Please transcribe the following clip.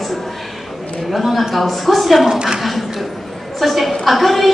世の中を少しでも明るく、そして明るい。